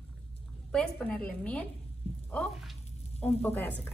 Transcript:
Puedes ponerle miel o un poco de azúcar.